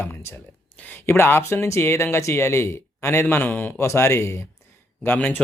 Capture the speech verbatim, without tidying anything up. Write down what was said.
గమనించాలి. ఇప్పుడు ఆప్షన్ నుంచి ఏ విధంగా చేయాలి అనేది మనం ఒకసారి గమనించ.